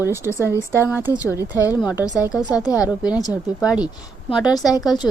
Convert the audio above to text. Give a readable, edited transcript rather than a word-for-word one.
Police station વિસ્તારમાંથી ચોરી થયેલ મોટરસાયકલ સાથે આરોપીને ઝડપી પાડી મોટરસાયકલ.